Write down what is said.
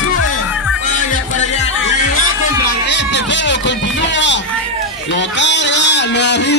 Vaya para allá. Y va contra este juego, continúa. Lo carga, lo.